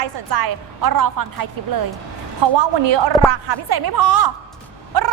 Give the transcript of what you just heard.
สนใจรอฟังท้ายคลิปเลย เพราะว่าวันนี้ราคาพิเศษไม่พอ